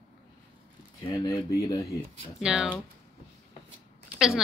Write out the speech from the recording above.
Can it be the hit? That's No. It's not.